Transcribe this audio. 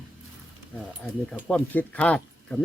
อันนี้ก็ความคิดคาด